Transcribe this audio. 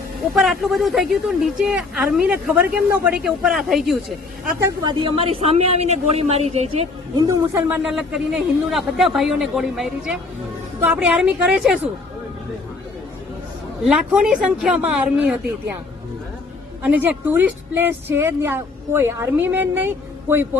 ઉપર આટલું બધું થઈ ગયું હતું, નીચે આર્મીને ખબર કેમ ન પડી કે ઉપર આ થઈ ગયું છે? આતંકવાદી અમારી સામે આવીને ગોળી મારી જાય છે. હિન્દુ મુસલમાનને અલગ કરીને હિન્દુના બધા ભાઈઓને ગોળી મારી છે. તો આપણી આર્મી કરે છે શું? લાખોની સંખ્યામાં આર્મી હતી ત્યાં, અને જે ટુરિસ્ટ પ્લેસ છે ત્યાં કોઈ આર્મી મેન નહીં, કોઈ.